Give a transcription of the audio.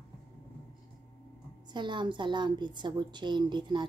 ሰላም ሰላም ቤተሰቦቼ፣ እንዴት ናችሁ?